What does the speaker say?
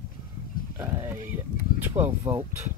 A 12 volt.